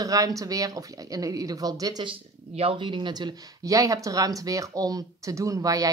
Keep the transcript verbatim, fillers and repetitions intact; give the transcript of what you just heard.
Ruimte weer, of in ieder geval dit is jouw reading natuurlijk. Jij hebt de ruimte weer om te doen waar jij